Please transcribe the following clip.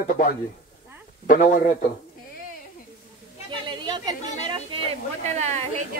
Reto, Panji. Bueno, buen reto. Yo le digo que el primero que bote la gente.